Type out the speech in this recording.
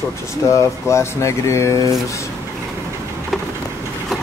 Sorts of stuff, glass negatives.